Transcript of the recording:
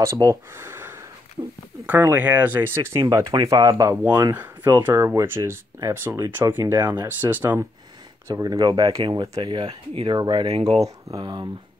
Possible. Currently has a 16 by 25 by 1 filter, which is absolutely choking down that system. So we're going to go back in with a either a right angle.